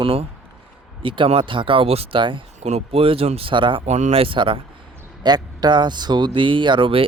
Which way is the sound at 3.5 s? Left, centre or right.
Right.